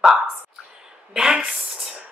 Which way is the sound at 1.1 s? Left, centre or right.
Right.